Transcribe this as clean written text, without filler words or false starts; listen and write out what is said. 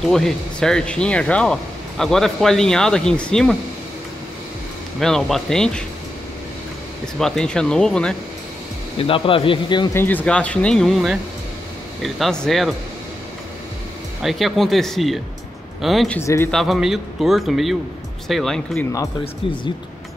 Torre certinha já, ó. Agora ficou alinhado aqui em cima. Tá vendo, ó, o batente? Esse batente é novo, né? E dá pra ver aqui que ele não tem desgaste nenhum, né? Ele tá zero. Aí o que acontecia? Antes ele tava meio torto, meio, sei lá, inclinado, tava esquisito.